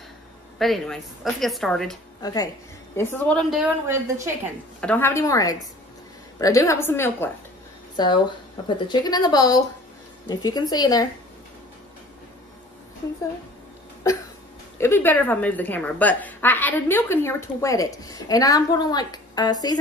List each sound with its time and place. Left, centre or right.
0.6 s a woman's voice: centre
2.2 s a woman's voice: centre
4.7 s a woman's voice: centre
14.8 s a woman's voice: centre